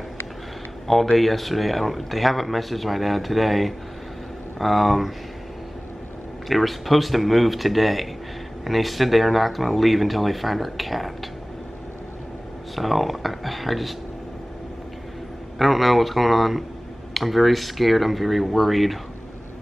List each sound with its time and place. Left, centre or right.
1.1 s speech: centre
6.5 s speech: centre
12.7 s speech: centre
15.6 s speech: centre